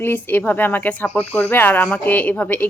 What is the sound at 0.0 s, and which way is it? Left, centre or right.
Speech, left.